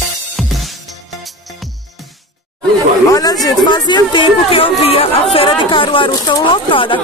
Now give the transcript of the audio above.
Olha, gente, fazia tempo que eu via a feira de Caruaru tão lotada.